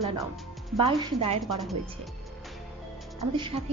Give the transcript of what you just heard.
নং 22 দায়ের করা হয়েছে। আমাদের সাথে।